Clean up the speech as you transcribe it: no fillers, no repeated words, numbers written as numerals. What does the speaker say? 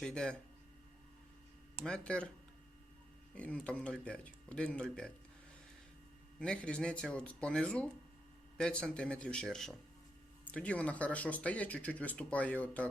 Йде метр і, ну, там 0,5, 1,05. В них різниця от понизу 5 см ширша. Тоді вона хорошо стає, чуть-чуть виступає отак.